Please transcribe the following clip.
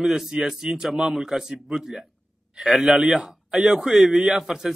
Mida siyaasiyiinta maamulkaasi Puntland. Xeerlaaliyaha ayaa ku eedeeyey afartan.